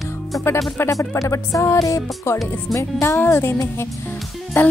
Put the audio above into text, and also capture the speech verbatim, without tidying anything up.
और फटाफट फटाफट फटाफट सारे पकौड़े इसमें डाल देने हैं। तल।